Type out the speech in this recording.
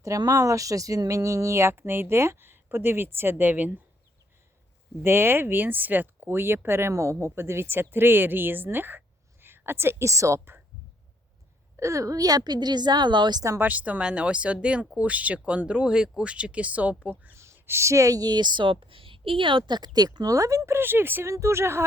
Тримала, щось він мені ніяк не йде. Подивіться, де він. Де він святкує перемогу. Подивіться, три різних. А це ісоп. Я підрізала, ось там, бачите, у мене ось один кущик, он другий кущик ісопу, ще є ісоп. І я отак тикнула, він прижився, він дуже гарний.